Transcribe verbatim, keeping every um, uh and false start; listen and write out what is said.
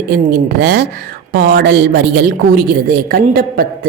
என்கின்ற பாடல் வரிகள் கூறுகிறது. கண்ட பத்து.